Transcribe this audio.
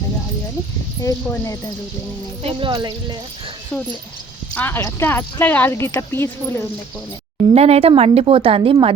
కాదు కానీ ఏ కోనేరుని చూడలే నేనైతే. చూడలే. అట్లా అట్లా కాదు, గిట్ల పీస్ఫుల్ ఉంది కోనేరు. ఎండనైతే మండిపోతుంది.